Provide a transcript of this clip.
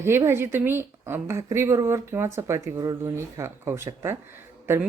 हे भाजी तुम्ही भाकरीबरोबर किंवा चपातीबरोबर दोन्ही खाऊ शकता. तर मी